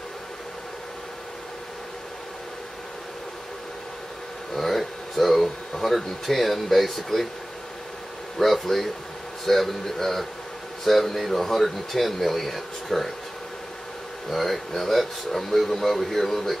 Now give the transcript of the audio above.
Alright, so 110 basically, roughly 70 to 110 milliamps current. Alright, now that's, I'll move them over here a little bit.